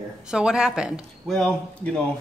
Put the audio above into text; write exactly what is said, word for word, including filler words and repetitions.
So what happened? Well, you know,